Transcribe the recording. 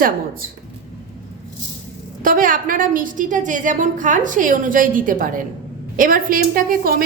চামচ। তবে আপনারা মিষ্টিটা যে যেমন খান সেই অনুযায়ী দিতে পারেন। এবার ফ্লেমটাকে কমে